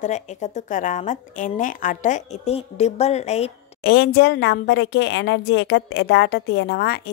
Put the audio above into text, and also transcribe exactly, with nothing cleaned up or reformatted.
එකතු කරාමත් එන්නේ අට. ඉතින් double eight angel number එකේ එනර්ජි එකත් එදාට තියෙනවා.